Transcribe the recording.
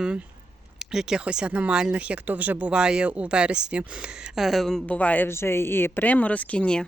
якихось аномальних, як то вже буває у вересні. Буває вже і приморозки. Ні.